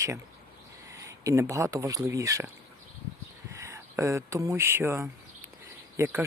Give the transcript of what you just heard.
І набагато важливіше. Тому що, як кажуть,